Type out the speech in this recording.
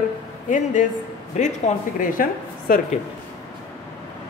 In this bridge configuration circuit.